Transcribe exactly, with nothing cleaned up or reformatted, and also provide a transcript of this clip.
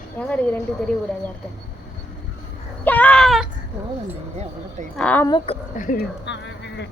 எங்கே இருக்கிறேன்ட்டு தெரியக்கூடாது யாருக்கு. ஆ, மூக்கு.